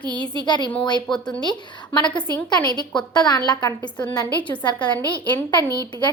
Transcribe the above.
ఈజీగా రిమూవ్ అయిపోతుంది. మనకు సింక్ అనేది కొత్త దానిలా కనిపిస్తుందండి. చూసారు కదండి ఎంత నీట్గా.